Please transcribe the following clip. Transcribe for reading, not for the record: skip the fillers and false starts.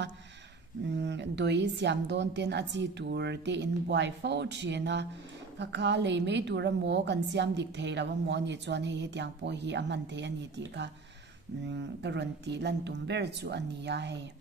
Doi siam dawn ten a chi tur te in buai fo thin a, kha kha lei mai tur emaw kan siam dik thei lo emaw anih chuan hei hetiang pawh hi a hman theih a ni tih kha ka rawn tih lan tum ber chu a ni a hei.